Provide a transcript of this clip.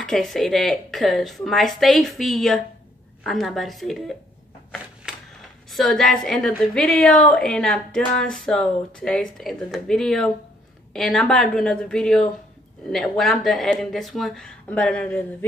I can't say that because for my safety, I'm not about to say that. So that's the end of the video, and I'm done. So today's the end of the video, and I'm about to do another video. When I'm done editing this one, I'm about to do another video.